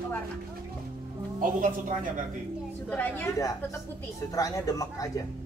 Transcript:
Warna. Oh, bukan sutranya berarti? Sutranya Tidak. Tetap putih. Sutranya demek aja.